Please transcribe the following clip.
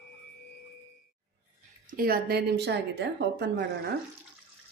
ಈಗ 15 ನಿಮಿಷ ಆಗಿದೆ, ಓಪನ್ ಮಾಡೋಣ.